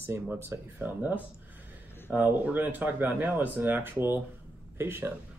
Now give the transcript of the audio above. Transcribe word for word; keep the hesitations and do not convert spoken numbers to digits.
Same website you found this. Uh, what we're gonna talk about now is an actual patient.